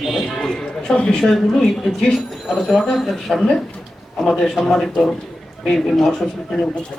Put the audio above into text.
সব বিষয়গুলো জিস্ট আলোচনাটা আপনাদের সামনে আমাদের সম্মানিত বিএনপি মহাসচিব তিনি উপস্থাপন।